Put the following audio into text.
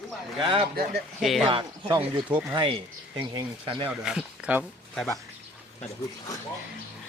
สวัสดีครับ โอเค ฝากช่อง YouTube ให้เฮงเฮง Channel ด้วยครับ ครับ ใช่ปะน่าจะพูด